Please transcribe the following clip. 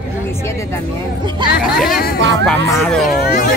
17 también. Apamado.